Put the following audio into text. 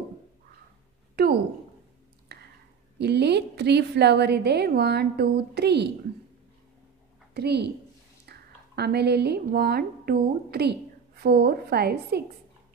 2. ಇಲ್ಲಿ 3 ಫ್ಲವರ್ ಇದೆ. 1 2 3 3. ಆಮೇಲೆ ಇಲ್ಲಿ 1 2 3 4 5 6.